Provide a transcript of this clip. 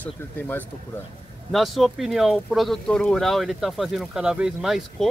Isso é o que ele tem mais procurado. Na sua opinião, o produtor rural ele está fazendo cada vez mais